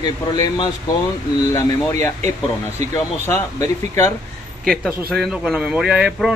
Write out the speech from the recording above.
Hay problemas con la memoria EPROM, así que vamos a verificar qué está sucediendo con la memoria EPROM.